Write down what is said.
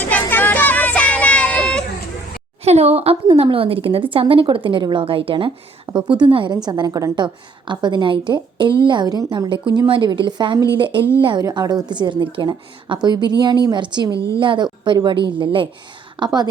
Hello, അപ്പം നമ്മൾ വന്നിരിക്കുന്നത് ചന്ദനക്കുടത്തിന്റെ ഒരു വ്ളോഗായിട്ടാണ്. അപ്പോൾ പുതുനഗരം ചന്ദനക്കുടം കേട്ടോ. അപ്പോൾ അതിനായിട്ട് എല്ലാവരും നമ്മുടെ കുഞ്ഞുമാന്റെ വീട്ടിൽ ഫാമിലിയിലെ എല്ലാവരും അവിടെ ഒത്തുചേർന്നിരിക്കുകയാണ്. അപ്പോൾ ഈ ബിരിയാണിയും ഇറച്ചിയും ഇല്ലാതെ പരിപാടിയില്ലല്ലേ. അപ്പോൾ.